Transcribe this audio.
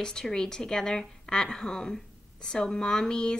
To read together at home. So mommies.